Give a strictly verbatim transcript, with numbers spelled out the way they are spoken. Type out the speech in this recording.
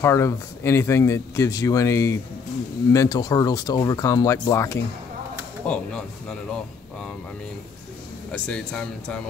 Part of anything that gives you any mental hurdles to overcome, like blocking? Oh, none, none at all. Um, I mean, I say time and time.